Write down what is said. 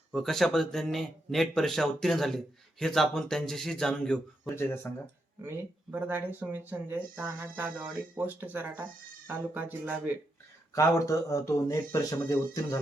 व कशा पद्धतीने नेट परीक्षा उत्तीर्ण झाले हेच आपण त्यांच्याशी जाणून घेऊ. परिचय द्या, सांगा. मी बरदाडे सुमित संजय, राहणार जाधववाडी, पोस्ट चराटा, तालुका जिल्हा बीड. काय वाटतं, तो नेट परीक्षेमध्ये उत्तीर्ण झाला?